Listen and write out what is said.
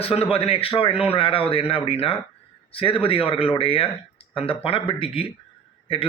Plus வந்து பார்த்தீங்கன்னா extra இன்னொன்று ஆட் ஆகுது என்ன அப்படின்னா, சேதுபதி அவர்களுடைய அந்த பணப்பெட்டிக்கு 8.